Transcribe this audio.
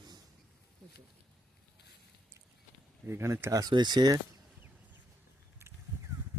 এখানে চাষ হয়েছে।